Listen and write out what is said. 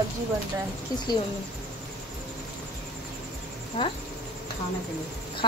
सब्जी बन रहा है किस लिए मम्मी? हाँ, खाने के लिए।